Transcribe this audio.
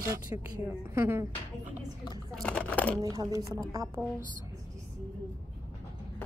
They're too cute. And they have these little apples.